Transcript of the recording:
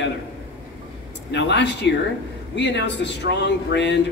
Now, last year, we announced a strong brand